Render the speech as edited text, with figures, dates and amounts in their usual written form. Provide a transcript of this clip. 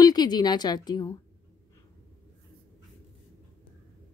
के जीना चाहती हूँ।